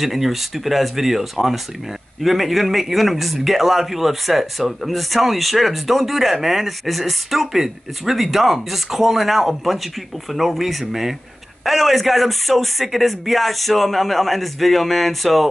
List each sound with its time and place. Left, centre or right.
0.0 s speech: centre